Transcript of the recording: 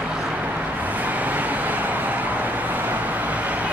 (no speech)